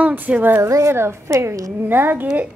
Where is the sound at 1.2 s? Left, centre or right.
Right.